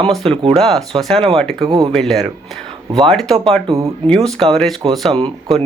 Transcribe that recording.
గ్రామస్తులు కూడా శ్మశాన వాటికకు వెళ్ళారు. వాటితో పాటు న్యూస్ కవరేజ్ కోసం కొన్ని.